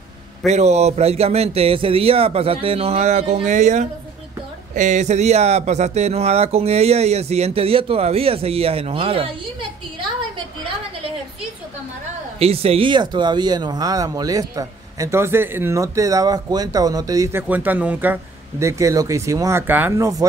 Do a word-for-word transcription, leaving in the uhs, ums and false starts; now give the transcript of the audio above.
Pero prácticamente ese día pasaste enojada con ella. Ese día pasaste enojada con ella y el siguiente día todavía seguías enojada. Y ahí me tiraba y me tiraba en el ejercicio, camarada. Y seguías todavía enojada, molesta. Entonces no te dabas cuenta o no te diste cuenta nunca de que lo que hicimos acá no fue.